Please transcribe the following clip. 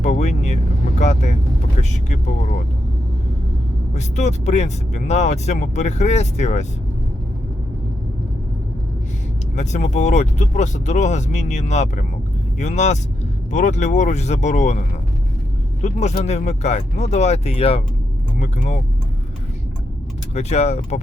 Повинні вмикати показчики повороту. Ось тут, в принципі, на цьому перехресті, ось, на цьому повороті, тут просто дорога змінює напрямок. І у нас поворот ліворуч заборонено. Тут можна не вмикати. Ну, давайте я вмикну. Хоча по